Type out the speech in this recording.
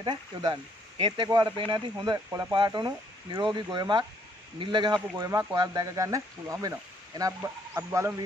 යොදන්නේ. ඒත් එක්ක ඔයාලට පේනවා ඇති හොඳ කොළ පාට වුණු නිරෝගී ගොයමක්, නිල්ල ගහපු ගොයමක් ඔයාලට දැක ගන්න පුළුවන් වෙනවා. එහෙනම් අපි බලමු.